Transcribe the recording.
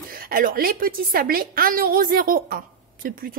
Alors, les petits sablés, 1,01 €. C'est plutôt